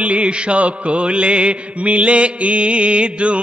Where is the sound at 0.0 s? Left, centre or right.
Right.